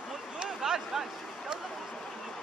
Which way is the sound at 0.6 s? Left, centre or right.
Centre.